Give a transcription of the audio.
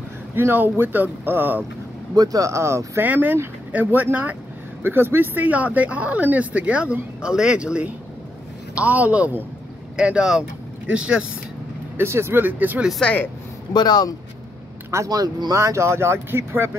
You know, with the famine and whatnot, because we see y'all, they all in this together, allegedly, all of them. And it's really sad. But I just want to remind y'all, y'all keep prepping.